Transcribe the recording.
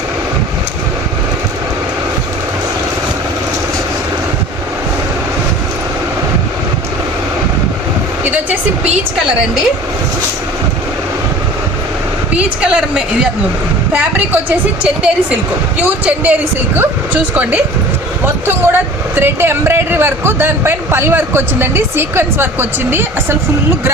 ఇది వచ్చేసి peach colour అండి. Peach colour fabric వచ్చేసి Chanderi silk, pure Chanderi silk. చూసుకోండి, మొత్తం కూడా thread embroidery work, దానిపైన పల్ వర్క్ వచ్చిందండి, సీక్వెన్స్ వర్క్ వచ్చింది. అసలు ఫుల్.